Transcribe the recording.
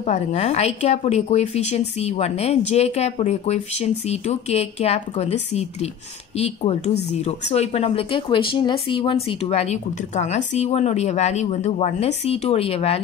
பாருங்க, ஐ கேப் உடைய coefficient C1, J gap உடைய coefficient C2, K கேப்புக்கு வந்து C3 equal to 0. So இப்போ நம்மளுக்கு கொஷினில் C1 C2 value கொடுத்துருக்காங்க. C1 உடைய வேல்யூ வந்து 1, C2 உடைய வேல்யூ.